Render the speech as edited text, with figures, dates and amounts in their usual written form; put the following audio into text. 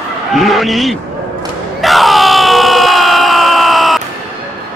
NANI? No!